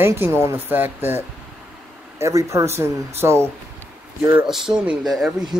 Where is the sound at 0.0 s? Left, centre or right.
Right.